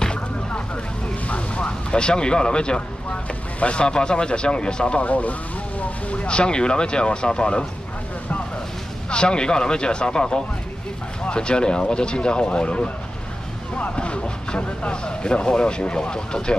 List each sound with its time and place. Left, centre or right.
1.3 s vehicle: left
3.5 s speech: left
5.0 s speech: left
9.1 s speech: left
13.9 s speech: left